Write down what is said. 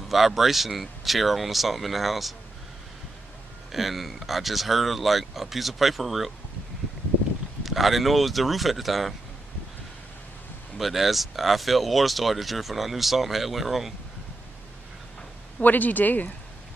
Vibration chair on or something in the house. And I just heard like a piece of paper rip. I didn't know it was the roof at the time. But as I felt water started dripping, I knew something had went wrong. What did you do?